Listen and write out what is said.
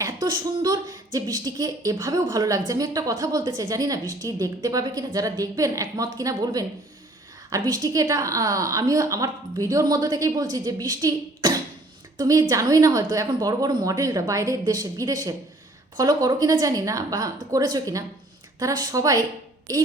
এত সুন্দর যে বৃষ্টিকে এভাবেও ভালো লাগছে। আমি একটা কথা বলতে চাই, জানি না বৃষ্টি দেখতে পাবে কিনা, যারা দেখবেন একমত কিনা বলবেন। আর বৃষ্টিকে এটা আমিও আমার ভিডিওর মধ্যে থেকেই বলছি যে বৃষ্টি তুমি জানোই না হয়তো, এখন বড় বড় মডেলরা বাইরের দেশে বিদেশের ফলো করো কিনা জানি না বা করেছো কিনা, তারা সবাই এই।